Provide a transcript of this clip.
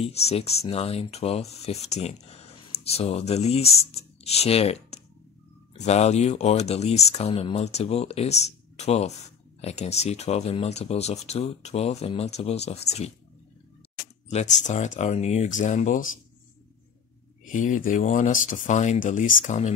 6, 9, 12, 15. So the least shared value or the least common multiple is 12. I can see 12 in multiples of 2, 12 in multiples of 3. Let's start our new examples. Here they want us to find the least common